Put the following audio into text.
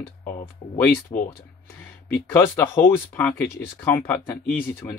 of wastewater. Because the hose package is compact and easy to